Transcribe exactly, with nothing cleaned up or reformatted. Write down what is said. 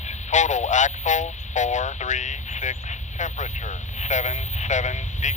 Total axle four three six. Temperature seven seven.